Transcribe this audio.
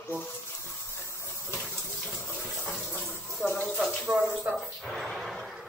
Se on semmoista.